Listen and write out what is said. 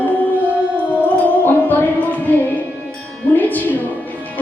অন্তরের মধ্যে গুনেছিল।